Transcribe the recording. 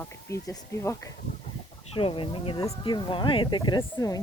Петя співак. Що ви мені заспіваєте, красунь?